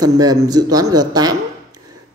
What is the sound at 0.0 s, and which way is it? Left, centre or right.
Speech, centre.